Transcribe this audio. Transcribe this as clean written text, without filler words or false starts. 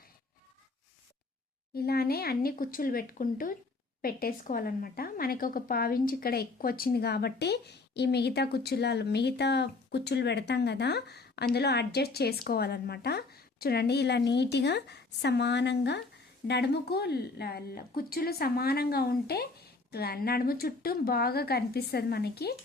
ఇలానే అన్ని కుచ్చులు పెట్టుకుంటూ పెట్టేసుకోవాలన్నమాట. మనకి ఒక పావించి ఇక్కడ ఎక్కువ వచ్చింది కాబట్టి ఈ మిగతా కుచ్చులు పెడతాం కదా, అందులో అడ్జస్ట్ చేసుకోవాలన్నమాట. చూడండి, ఇలా నీట్గా సమానంగా నడుముకు కుచ్చులు సమానంగా ఉంటే నడుము చుట్టూ బాగా కనిపిస్తుంది మనకి.